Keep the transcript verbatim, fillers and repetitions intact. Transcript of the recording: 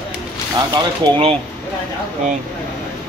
Đó, có cái khuôn luôn. Khuôn.